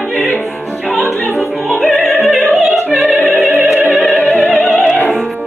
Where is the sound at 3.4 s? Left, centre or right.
Right.